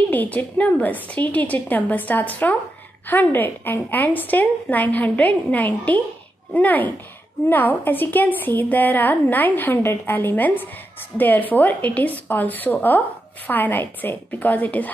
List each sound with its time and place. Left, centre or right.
0.1 s a woman's voice: left